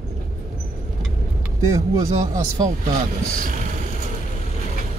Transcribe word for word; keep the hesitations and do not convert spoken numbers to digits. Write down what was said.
Ter ruas asfaltadas.